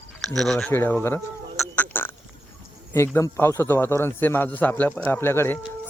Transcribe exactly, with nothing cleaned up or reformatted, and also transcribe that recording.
हे बघा शेळ्या वगैरे. एकदम पावसाचं वातावरण सेम आज जसं आपल्या आपल्याकडे.